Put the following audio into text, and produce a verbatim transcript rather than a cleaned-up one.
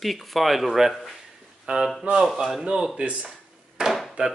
Big failure, and now I notice that.